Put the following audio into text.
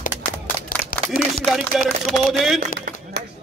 30 তারিখের শুভ দিন।